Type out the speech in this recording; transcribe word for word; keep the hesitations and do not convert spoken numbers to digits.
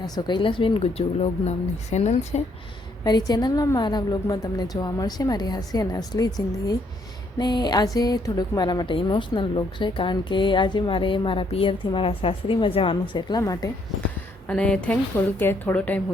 સો Kailasben Gujju vlog નામની channel છે. મારી ચેનલમાં મારા વ્લોગમાં તમને જોવા મળશે મારી હાસ્ય અને અસલી જિંદગી. ને આજે થોડુંક મારા માટે ઇમોશનલ વ્લોગ છે, કારણ કે આજે મારે મારા પિયરથી મારા સાસરીમાં જવાનું છે એટલા માટે. અને થેન્કફુલ કે થોડો ટાઈમ.